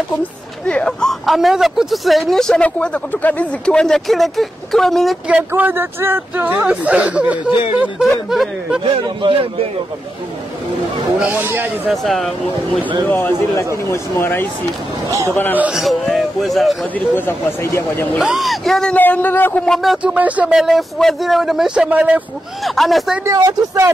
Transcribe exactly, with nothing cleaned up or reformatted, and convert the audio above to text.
Kumsaidia, ameweza kutusainisha na kuweza kutukabidhi kiwanja kile kiwe miliki ya kiwanja chetu. Unamwambiaje sasa Mheshimiwa Waziri, lakini Mheshimiwa Rais kutokana na eh, kuweza waziri kuweza kuwasaidia kwa jambo hili? Yaani naendelea kumwombea tu maisha marefu, waziri awe na maisha marefu, anasaidia watu sana.